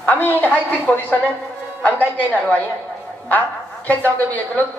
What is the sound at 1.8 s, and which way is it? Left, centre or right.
Speech, left.